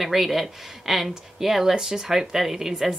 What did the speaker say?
Read it, and yeah, let's just hope that it is as